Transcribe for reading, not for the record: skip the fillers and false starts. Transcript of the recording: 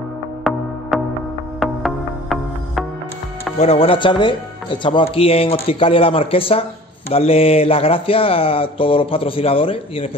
Bueno, buenas tardes. Estamos aquí en Opticalia La Marquesa. Darle las gracias a todos los patrocinadores y en especial.